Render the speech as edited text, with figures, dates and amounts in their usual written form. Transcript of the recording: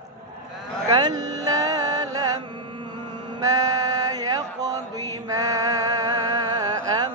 كلا لما يقض ما.